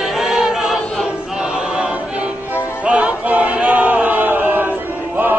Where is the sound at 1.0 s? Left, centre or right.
Centre.